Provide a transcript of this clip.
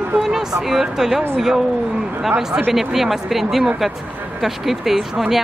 Kūnius ir toliau jau, na, valstybė nepriima sprendimų, kad kažkaip tai žmonėm.